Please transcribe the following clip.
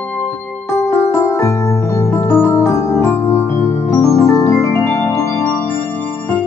(no speech)